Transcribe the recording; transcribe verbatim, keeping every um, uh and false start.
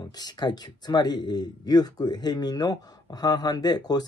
騎士階級、つまり裕福平民の半々で構成。